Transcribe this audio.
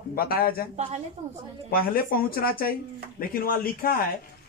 बताया जाए। पहले पहुंचना चाहिए। पहले पहुंचना चाहिए, लेकिन वहां लिखा है।